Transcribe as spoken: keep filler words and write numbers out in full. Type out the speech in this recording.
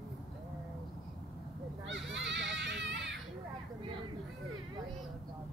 And at night, this is our thirty. You have to literally be right on our dog.